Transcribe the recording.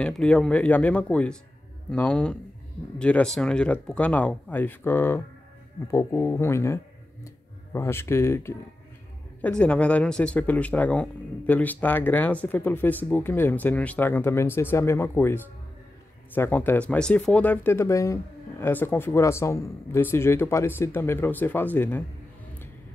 E a mesma coisa, não direciona direto pro canal, aí fica um pouco ruim, né? Eu acho que quer dizer, na verdade, eu não sei se foi pelo Instagram ou se foi pelo Facebook mesmo. Se no Instagram também, não sei se é a mesma coisa, se acontece. Mas se for, deve ter também essa configuração desse jeito ou parecido também para você fazer, né?